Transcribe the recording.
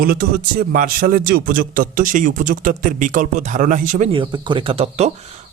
মূলত হচ্ছে মার্শালের যে উপযোগ তত্ত্ব, সেই উপযোগ তত্ত্বের বিকল্প ধারণা হিসেবে নিরপেক্ষ রেখা তত্ত্ব।